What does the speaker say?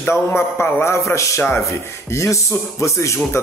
Dá uma palavra-chave. E isso você junta.